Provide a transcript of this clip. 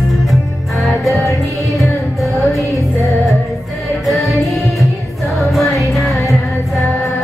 आदरनि नोंखौ इसोर सोरगोनि समायना राजा।